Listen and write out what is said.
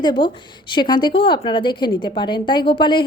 দেবো, সেখান থেকেও আপনারা দেখে নিতে পারেন। তাই গোপালের।